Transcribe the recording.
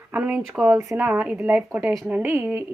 అన్వయించుకోవాల్సిన ఇది life quotation అండి.